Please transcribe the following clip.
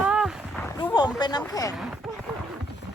ดูผมเป็นน้ำแข็ง